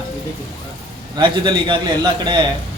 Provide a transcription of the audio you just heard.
ರಾಜ್ಯದಲ್ಲಿ ಈಗಾಗಲೇ ಎಲ್ಲ ಕಡೆ.